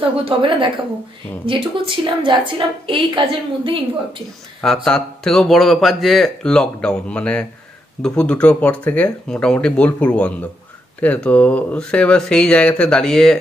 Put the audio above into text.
থাকবো তবে না দেখাবো। যেটুকু ছিলাম, যা ছিলাম, এই কাজের মধ্যে ইনভলভ ছিলাম। আর তার থেকেও বড় ব্যাপার যে লকডাউন, মানে দুপুর 2টোর পর থেকে মোটামুটি বোলপুর বন্ধ, ঠিক আছে। তো সে এবার সেই জায়গাতে দাঁড়িয়ে।